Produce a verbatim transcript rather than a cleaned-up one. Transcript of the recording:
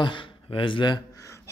Azizlar.